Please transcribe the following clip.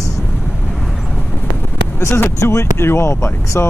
This is a do-it-you-all bike. So